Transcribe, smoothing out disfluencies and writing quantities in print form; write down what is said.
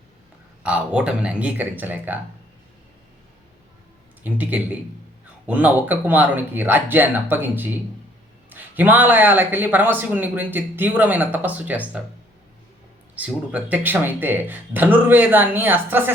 ఆ ఓటమిని అంగీకరించలేక ఇంటికెళ్ళి ఉన్న ఒక్క కుమారునికి రాజ్యాన్ని అప్పగించి హిమాలయాలకెళ్ళి పరమశివుని గురించి తీవ్రమైన తపస్సు చేస్తాడు. శివుడు ప్రత్యక్షమైతే ధనుర్వేదాన్ని, అస్త్రశస్త్ర